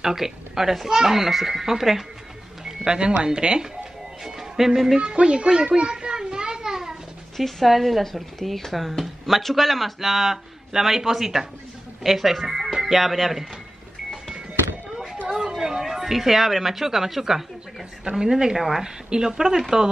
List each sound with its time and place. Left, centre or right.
0.0 s speech: centre
2.6 s music: centre
3.0 s speech: right
4.2 s speech: centre
4.9 s speech: right
5.8 s children playing: right
7.3 s speech: centre
15.5 s a woman's voice: centre